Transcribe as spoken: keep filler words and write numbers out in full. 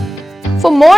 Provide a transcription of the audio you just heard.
For more.